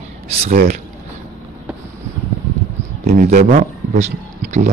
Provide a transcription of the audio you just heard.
صغير. يعني دابا باش نطلع.